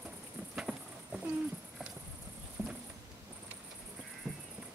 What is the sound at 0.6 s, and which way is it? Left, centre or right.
Patter, centre.